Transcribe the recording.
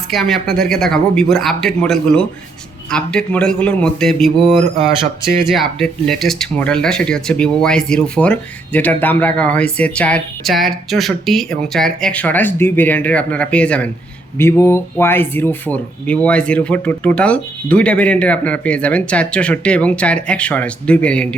আজকে আমি আপনাদেরকে দেখাবো ভিভোর আপডেট মডেলগুলো। আপডেট মডেলগুলোর মধ্যে ভিভোর সবচেয়ে যে আপডেট লেটেস্ট মডেলটা সেটি হচ্ছে ভিভো Y04, যেটার দাম রাখা হয়েছে 4 4 64 এবং 4 128, দুই ভেরিয়েন্টের আপনারা পেয়ে যাবেন। Vivo Y04, Vivo Y04 total দুইটা ভেরিয়েন্টের আপনারা পেয়ে যাবেন, 4 64 এবং 4 128, দুই ভেরিয়েন্টের।